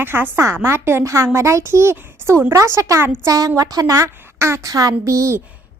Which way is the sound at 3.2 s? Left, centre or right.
Right.